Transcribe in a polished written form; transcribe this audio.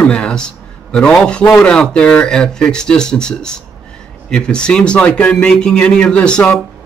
Mass, but all float out there at fixed distances. If it seems like I'm making any of this up,